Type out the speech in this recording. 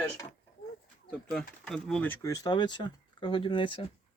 Тобто над вуличкою ставиться така годівниця.